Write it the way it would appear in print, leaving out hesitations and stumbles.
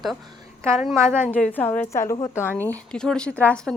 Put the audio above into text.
कारण माझं अंजलीचं आवरायचं चालू होतं आणि ती थोडीशी त्रास पण.